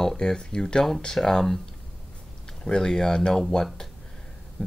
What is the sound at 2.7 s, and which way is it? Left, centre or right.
Speech, centre.